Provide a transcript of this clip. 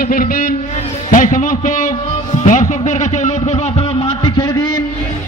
করবেন। তাই সমস্ত দর্শকদের কাছে অনুরোধ করবো, আপনারা মাঠটি ছেড়ে দিন।